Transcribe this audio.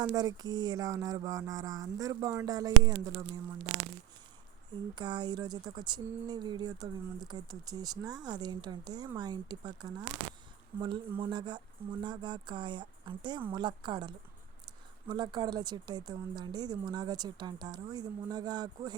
అందరికీ ఎలా ఉన్నారు? బాగున్నారా? అందరూ బాగుండాలి, అందులో మేము ఉండాలి. ఇంకా ఈరోజైతే ఒక చిన్న వీడియోతో మేము ముందుకైతే వచ్చేసిన. అదేంటంటే మా ఇంటి పక్కన మునగకాయ అంటే ములక్కాడల చెట్టు అయితే ఉందండి. ఇది మునగ చెట్టు అంటారు. ఇది మునగాకు.